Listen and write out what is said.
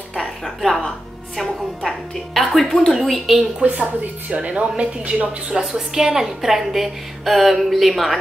Terra. Brava, siamo contenti. E a quel punto lui è in questa posizione, no? Mette il ginocchio sulla sua schiena, gli prende le mani.